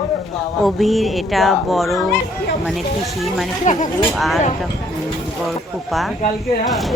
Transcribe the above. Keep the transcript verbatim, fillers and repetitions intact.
অভির এটা বড় মানে পিসি মানে ফুপু, আর এটা বড় ফুপা।